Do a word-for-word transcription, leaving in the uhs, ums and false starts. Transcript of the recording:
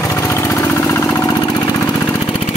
(no speech)